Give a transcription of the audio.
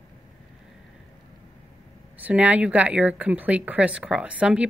So now you've got your complete crisscross. Some people